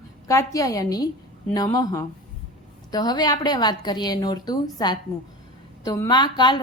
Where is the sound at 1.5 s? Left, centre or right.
Centre.